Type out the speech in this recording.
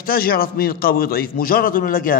محتاج يعرف مين القوي والضعيف، مجرد انه لقى.